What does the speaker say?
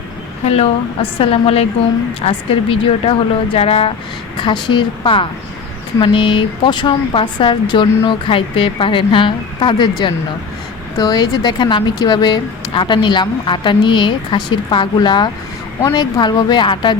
Hello, আসসালামু আলাইকুম। আজকের ভিডিওটা হলো যারা খাসির পা মানে পশম পাসার জন্য খাইতে পারে না তাদের জন্য। তো এই যে দেখেন আমি কিভাবে আটা নিলাম। আটা নিয়ে খাসির পাগুলা অনেক ভালোভাবে আটা।